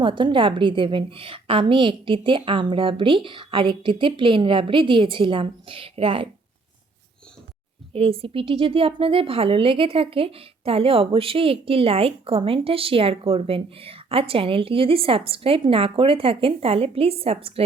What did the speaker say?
মতন রাবড়ি দেবেন। আমি একটিতে আম রাবড়ি আর একটিতে প্লেন রাবড়ি দিয়েছিলাম। রেসিপিটি যদি আপনাদের ভালো লেগে থাকে তাহলে অবশ্যই একটি লাইক, কমেন্ট আর শেয়ার করবেন। আর চ্যানেলটি যদি সাবস্ক্রাইব না করে থাকেন তাহলে প্লিজ সাবস্ক্রাইব।